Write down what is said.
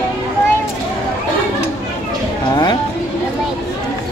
Ha?